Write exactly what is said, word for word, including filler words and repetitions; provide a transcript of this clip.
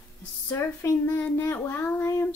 Surfing the net while I am